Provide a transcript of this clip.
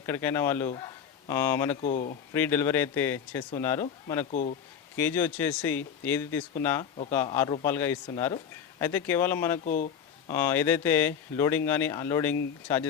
ఎక్కడికైనా వాళ్ళు మనకు ఫ్రీ డెలివరీ అయితే చేస్తున్నారు. మనకు కేజీ వచ్చేసి ఏది తీసుకున్నా ఒక 6 రూపాయలుగా ఇస్తున్నారు. అయితే కేవలం మనకు ఏదైతే లోడింగ్ కానీ అన్లోడింగ్ ఛార్జెస్.